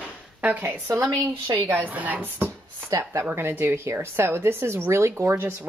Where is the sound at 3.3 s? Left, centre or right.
Right.